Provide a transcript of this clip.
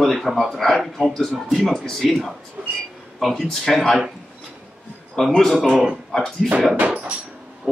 Material bekommt, das noch niemand gesehen hat, dann gibt es kein Halten. Dann muss er da aktiv werden.